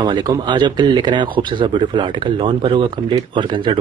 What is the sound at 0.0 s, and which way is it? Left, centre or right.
Speech, centre.